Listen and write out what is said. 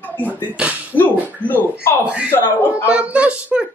No, off. This one I'm not sure.